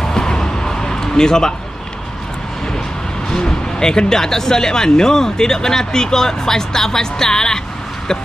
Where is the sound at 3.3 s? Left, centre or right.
Centre.